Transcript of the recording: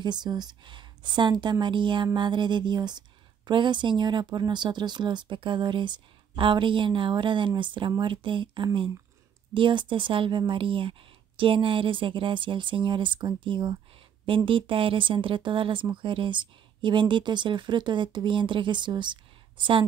Jesús. Santa María, Madre de Dios, ruega Señora por nosotros los pecadores, ahora y en la hora de nuestra muerte. Amén. Dios te salve María, llena eres de gracia, el Señor es contigo. Bendita eres entre todas las mujeres, y bendito es el fruto de tu vientre Jesús. Santa